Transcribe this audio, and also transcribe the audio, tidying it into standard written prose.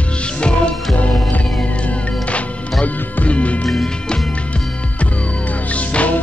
Smoke on. How you feeling, E? Smoke.